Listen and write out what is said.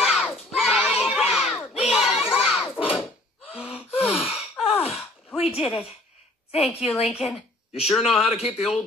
Loud and proud. We are the Louds. Oh, we did it. Thank you, Lincoln. You sure know how to keep the old